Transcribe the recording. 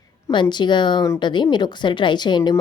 మంచిగా ఉంటుంది. మీరు ఒకసారి ట్రై చేయండి.